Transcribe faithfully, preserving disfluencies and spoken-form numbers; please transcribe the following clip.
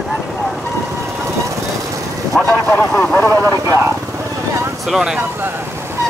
முதல் பரிசு பெறுவதற்கு ஸ்லோனே.